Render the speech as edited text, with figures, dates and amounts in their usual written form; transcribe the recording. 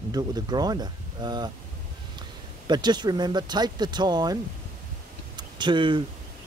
And do it with a grinder. But just remember, take the time to